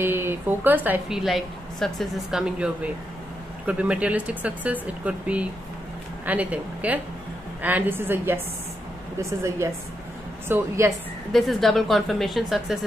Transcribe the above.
Focused, I feel like success is coming your way. It could be materialistic success, it could be anything, okay? And this is a yes. This is a yes. So yes, this is double confirmation. Success.